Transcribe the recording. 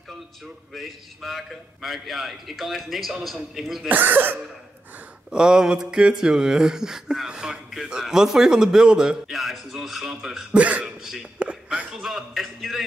Ik kan zulke bewegingjes maken, maar ik kan echt niks anders dan... Ik moet het Oh, wat kut, jongen. Ja, fucking kut. Ja. Wat vond je van de beelden? Ja, ik vond het wel grappig om te zien. Maar ik vond wel echt iedereen.